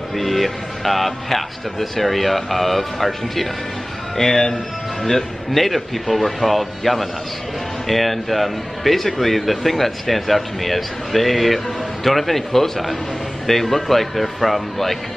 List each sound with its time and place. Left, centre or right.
0.1 s speech: centre
4.2 s speech: centre
5.0 s speech: centre